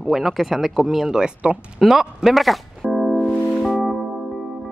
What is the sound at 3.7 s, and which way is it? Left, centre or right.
Music, centre.